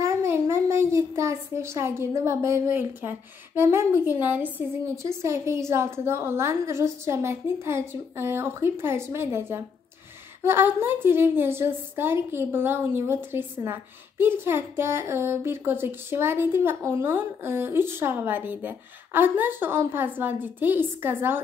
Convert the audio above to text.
Salam müəllimə, mən 7A sinif şagirdi Babayeva Ülkər və mən bu günləri sizin üçün səhifə 106-da olan rusca mətni oxuyub tərcümə edəcəm. В одной деревне жил старик, и была у него три сына. Bir kənddə bir qoca kişi var idi və onun üç uşağı var idi. Однажды он позвал детей и сказал.